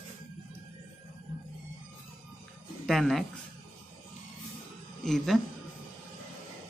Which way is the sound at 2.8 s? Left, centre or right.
Centre.